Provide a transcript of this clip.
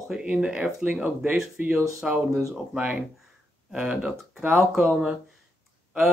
In de Efteling. Ook deze video's zouden dus op mijn dat kanaal komen.